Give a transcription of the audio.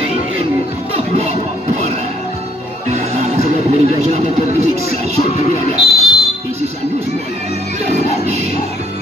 In football. Nakasagot ni jersey number 26, short na ginagawa. This is a loose ball. Left touch.